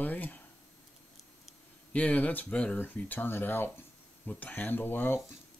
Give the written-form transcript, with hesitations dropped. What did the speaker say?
Yeah, that's better if you turn it out with the handle out.